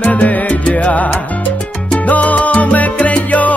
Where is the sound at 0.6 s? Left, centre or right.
Left.